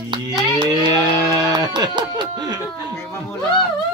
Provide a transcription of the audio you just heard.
Yeah! Kay Mamula.